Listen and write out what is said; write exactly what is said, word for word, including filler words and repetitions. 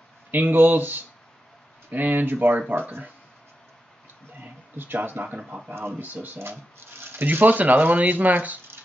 Ingles, and Jabari Parker. Dang, this Ja's not gonna pop out. I'll be so sad. Did you post another one of these, Max?